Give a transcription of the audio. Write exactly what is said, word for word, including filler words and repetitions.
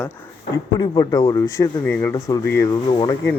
இப்படிப்பட்ட ஒரு விஷயத்தை நீ எங்கள்கிட்ட சொல்கிறீங்க, இது வந்து உனக்கே.